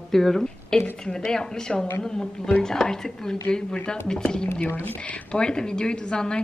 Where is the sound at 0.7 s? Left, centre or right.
Left.